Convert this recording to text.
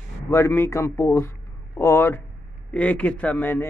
Vermi compost और एक हिस्सा मैंने।